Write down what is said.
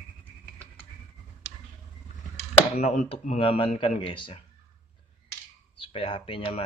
Karena untuk mengamankan guys ya, supaya HP-nya